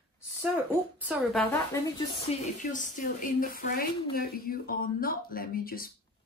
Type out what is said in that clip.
So, oh, sorry about that. Let me just see if you're still in the frame. No, you are not. Let me just